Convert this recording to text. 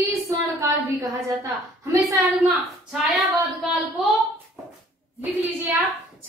स्वर्ण काल भी कहा जाता। हमेशा याद रखना, छायावाद काल को लिख लीजिए आप।